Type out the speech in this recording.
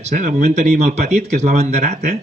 De moment tenim el petit, que és l'abanderat, eh?